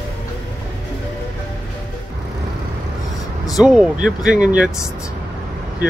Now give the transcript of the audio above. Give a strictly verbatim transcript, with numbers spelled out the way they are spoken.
So, wir bringen jetzt hier